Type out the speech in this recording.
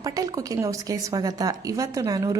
Patel cooking ಹೌಸ್ಗೆ ಸ್ವಾಗತ. ಇವತ್ತು ನಾನು